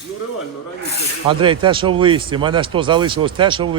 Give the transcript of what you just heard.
Ну реально, раніше. Андрій, те, що в листі, мене що залишилось, те, що в